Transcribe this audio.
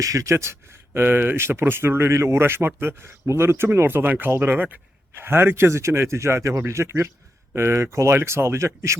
Şirket işte prosedürleriyle uğraşmaktı. Bunların tümünü ortadan kaldırarak herkes için e-ticaret yapabilecek bir kolaylık sağlayacak iş.